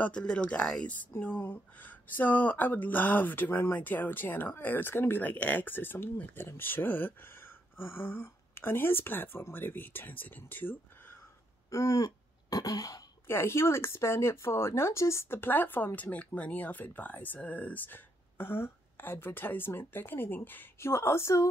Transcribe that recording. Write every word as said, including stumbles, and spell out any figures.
About the little guys. No. So I would love to run my tarot channel. It's going to be like X or something like that, I'm sure. Uh-huh. On his platform, whatever he turns it into. Mm. Yeah, he will expand it for not just the platform to make money off advisors, uh-huh, advertisement, that kind of thing. He will also